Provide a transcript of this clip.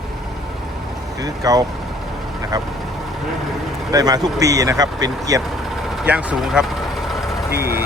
คือเก่า นะครับ ได้มาทุกปีนะครับ เป็นเกียรติอย่างสูงครับ ที่